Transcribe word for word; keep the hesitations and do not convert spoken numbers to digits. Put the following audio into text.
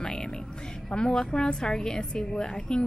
Miami. I'm gonna walk around Target and see what I can